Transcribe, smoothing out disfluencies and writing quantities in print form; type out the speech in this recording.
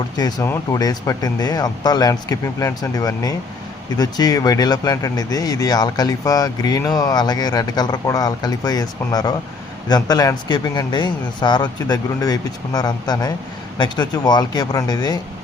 చేసాము. 2 డేస్ పట్టింది. అంతా ల్యాండ్స్కేపింగ్ ప్లాంట్స్ అండి ఇవన్నీ. ఇది వచ్చి వైడేలా ప్లాంట్ అండి. ఇది ఆల్ ఖలీఫా గ్రీన్ అలాగే రెడ్ కలర్ కూడా ఆల్ ఖలీఫా వేసుకున్నారు. ఇదంతా ల్యాండ్స్కేపింగ్ అండి. సార్ వచ్చి దగ్గరుండి వేయించుకున్నారు అంతానే. నెక్స్ట్ వచ్చి వాల్ కేపర్ అండి ఇది.